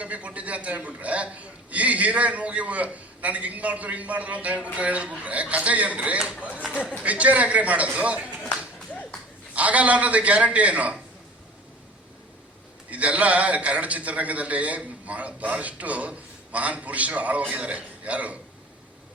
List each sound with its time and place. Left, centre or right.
0.0 s a man's voice: right
9.6 s a man's voice: right
12.9 s a man's voice: right